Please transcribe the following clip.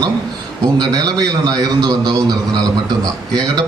உங்கள் நிலைமையில் நான் இருந்து வந்தவங்கிறதுனால மட்டும்தான். என்கிட்ட.